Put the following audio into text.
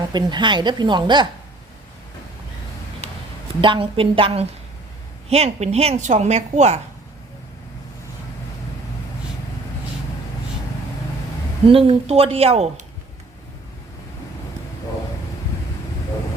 เป็นไห้เด้อพี่น้องเด้อ ดังเป็นดัง แห้งเป็นแห้งช่องแม่ครัว หนึ่งตัวเดียว